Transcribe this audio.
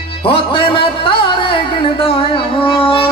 हो ते मैं तारे गिनदा।